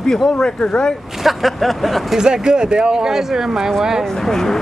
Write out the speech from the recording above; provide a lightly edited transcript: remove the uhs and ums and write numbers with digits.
Be home wreckers, right? He's that good. They all You guys are in my way.